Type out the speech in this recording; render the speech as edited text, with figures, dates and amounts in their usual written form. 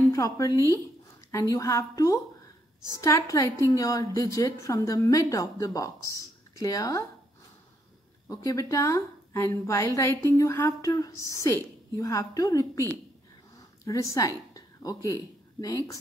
Properly, and you have to start writing your digit from the mid of the box. Clear? Okay, beta. And while writing, you have to say, you have to repeat, recite. Okay, next.